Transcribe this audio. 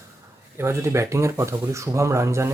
এবার যদি ব্যাটিংয়ের কথা বলি, শুভম রাঞ্জানে।